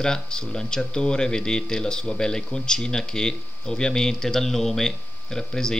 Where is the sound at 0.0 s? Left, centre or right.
Centre.